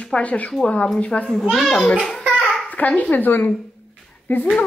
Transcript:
Speicher Schuhe haben. Ich weiß nicht, wohin damit. Das kann ich mir so ein... Wir sind